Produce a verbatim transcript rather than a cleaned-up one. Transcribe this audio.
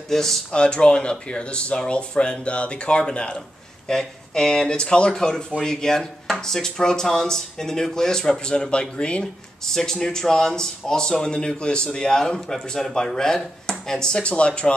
This uh, drawing up here. This is our old friend, uh, the carbon atom. Okay, and it's color-coded for you again. Six protons in the nucleus, represented by green. Six neutrons also in the nucleus of the atom, represented by red. And six electrons.